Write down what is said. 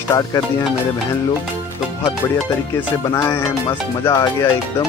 Start कर दिए हैं मेरे बहन लोग, तो बहुत बढ़िया तरीके से बनाए हैं, मस्त मज़ा आ गया एकदम।